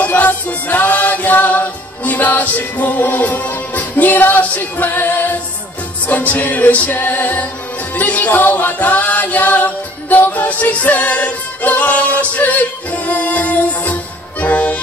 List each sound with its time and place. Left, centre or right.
0.0 s music: left